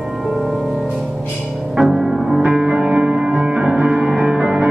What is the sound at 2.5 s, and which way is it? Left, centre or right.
Music, centre.